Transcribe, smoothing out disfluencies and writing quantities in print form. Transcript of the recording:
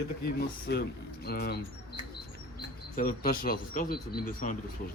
Є такий у нас. Це перший раз розказується, мені саме буде сложно.